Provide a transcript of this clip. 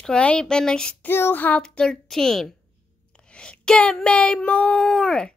Subscribe, and I still have 13. Get me more!